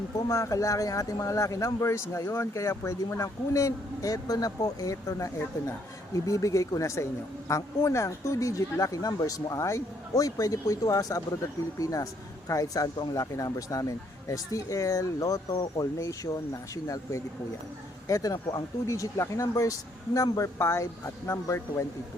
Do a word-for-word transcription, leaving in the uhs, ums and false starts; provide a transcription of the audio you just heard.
Po mga kalaki ang ating mga lucky numbers ngayon, kaya pwede mo nang kunin. Eto na po, eto na, eto na. Ibibigay ko na sa inyo. Ang unang two-digit lucky numbers mo ay, oy, pwede po ito ha sa abroad at Pilipinas. Kahit saan po ang lucky numbers namin. S T L, Lotto, All Nation, National, pwede po yan. Eto na po ang two-digit lucky numbers, number five at number twenty-two.